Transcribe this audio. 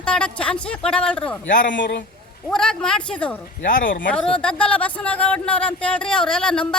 ಮಾತಾಡಕ್ ಚಾನ್ಸೇ ಕೊಡವಲ್ರು ಅವ್ರು. ಯಾರಮ್ಮವರು? ಊರಾಗ ಮಾಡ್ಸಿದವ್ರು. ಯಾರು ಅವ್ರು? ಅವರು ದದ್ದಲ ಬಸನಗೌಡನವ್ರು ಅಂತ ಹೇಳ್ರಿ. ಅವರೆಲ್ಲ ನಂಬರ್.